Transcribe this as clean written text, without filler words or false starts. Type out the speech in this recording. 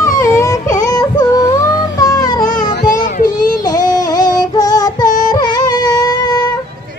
के सुंदर देखिले गो तोरे।